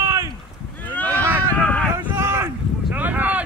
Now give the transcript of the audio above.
No.